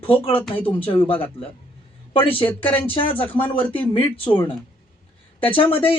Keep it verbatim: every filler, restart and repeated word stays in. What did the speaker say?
ठो कळत नाही तुमच्या विभागातलं, पण शेतकऱ्यांच्या जखमांवरती मीठ चोळणं, त्याच्यामध्ये.